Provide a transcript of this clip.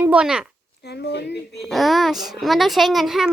บนอ่ะ งานบน เออ มันต้องใช้เงิน